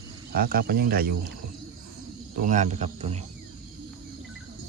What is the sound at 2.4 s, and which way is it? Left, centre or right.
Speech, centre.